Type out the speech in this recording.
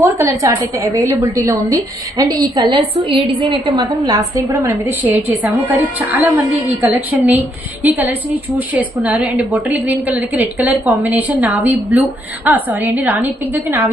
Four colour chart అయితే అవైలబిలిటీలో ఉంది. అండ్ ఈ కలర్స్, ఈ డిజైన్ అయితే మాత్రం లాస్ట్ టైం కూడా మనం అయితే షేర్ చేసాము. కానీ చాలా మంది ఈ కలెక్షన్ ని, ఈ కలర్స్ ని చూస్ చేసుకున్నారు. And bottle green colour కి red colour combination, navy blue, sorry అండి, రాణి పింక్ కి నావీ.